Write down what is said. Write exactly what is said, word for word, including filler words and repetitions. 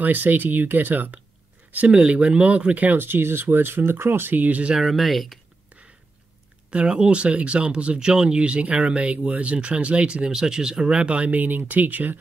I say to you, get up. Similarly, when Mark recounts Jesus' words from the cross, he uses Aramaic. There are also examples of John using Aramaic words and translating them, such as a rabbi meaning teacher,